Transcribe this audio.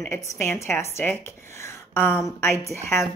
It's fantastic. I have